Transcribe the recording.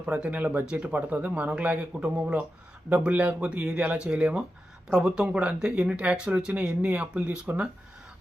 ప్రతి నెల బడ్జెట్ పడుతుంది. మనకులాగే కుటుంబంలో డబ్బులు లేకపోతే ఏది ఎలా చేయలేమో ప్రభుత్వం కూడా అంతే. ఎన్ని ట్యాక్సులు వచ్చినా, ఎన్ని అప్పులు తీసుకున్నా.